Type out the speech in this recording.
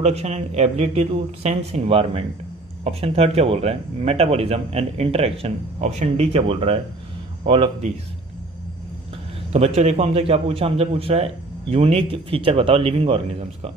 Reproduction and ability to sense environment. Option third क्या बोल रहा है? Metabolism and interaction. Option D क्या बोल रहा है? All of these. तो बच्चों देखो हमसे क्या पूछा, हमसे पूछ रहा है यूनिक फीचर बताओ लिविंग ऑर्गेनिजम्स का।